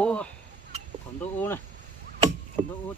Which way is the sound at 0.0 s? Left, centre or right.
Centre.